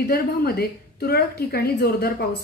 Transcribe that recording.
विदर्भामध्ये तुरळक ठिकाणी जोरदार पाऊस.